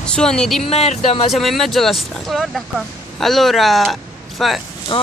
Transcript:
Suoni di merda, ma siamo in mezzo alla strada. Guarda qua. Allora,